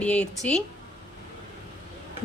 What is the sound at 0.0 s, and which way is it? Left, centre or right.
Speech, centre.